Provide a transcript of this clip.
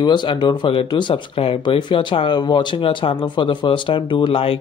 And don't forget to subscribe. If you are watching our channel for the first time, do like,